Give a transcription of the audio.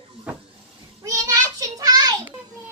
Reenaction time!